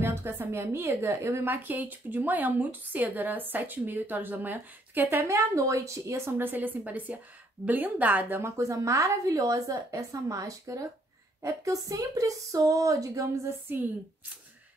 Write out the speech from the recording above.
Com essa minha amiga, eu me maquiei, tipo, de manhã, muito cedo, era 7:30, 8 horas da manhã. Fiquei até meia-noite e a sobrancelha, assim, parecia blindada. Uma coisa maravilhosa essa máscara. É porque eu sempre sou, digamos assim,